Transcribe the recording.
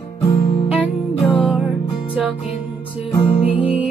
And you're talking to me.